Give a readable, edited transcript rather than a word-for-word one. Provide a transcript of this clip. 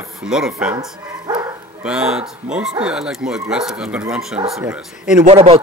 A lot of fans, but mostly I like more aggressive. But Rammstein is aggressive. And what about